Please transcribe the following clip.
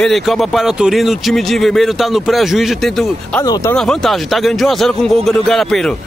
Ele cobra para o Turino, o time de vermelho tá no prejuízo, tenta... Ah não, tá na vantagem, tá ganhando de 1 a 0 com o gol do Garapeiro.